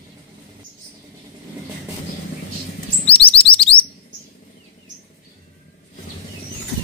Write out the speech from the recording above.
(no speech)